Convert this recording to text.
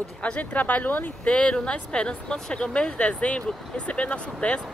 A gente trabalha o ano inteiro na esperança, quando chega o mês de dezembro, receber nosso 13º.